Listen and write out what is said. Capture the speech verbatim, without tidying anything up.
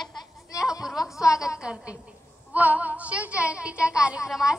स्नेहपूर्वक स्वागत करते व शिवजयंतीच्या कार्यक्रमास.